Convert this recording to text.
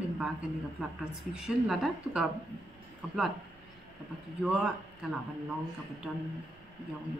Ba kan ni blood transfusion lada tu ka blood ka ba yo ka la ban long ka badan yang.